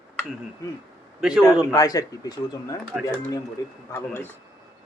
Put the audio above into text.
হুম হুম বেশি ওজন না। বাইশ আর কি, বেশি ওজন না। অ্যালুমিনিয়াম বডি, খুব ভালো বাইশ।